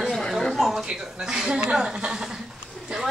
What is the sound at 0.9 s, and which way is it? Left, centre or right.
A child's voice, centre.